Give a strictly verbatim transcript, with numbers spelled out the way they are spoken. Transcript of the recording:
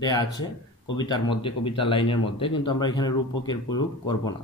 দেয়া আছে কবিতার মধ্যে, কবিতা লাইনের মধ্যে, কিন্তু আমরা এখানে রূপকের প্রয়োগ করব না।